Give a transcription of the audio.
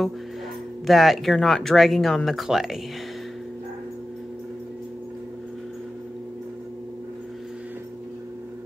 That you're not dragging on the clay.